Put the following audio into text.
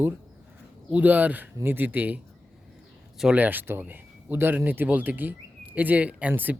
উদার নীতিতে চলে আসতে হবে। উদার নীতি বলতে কি, এই যে এনসিপি।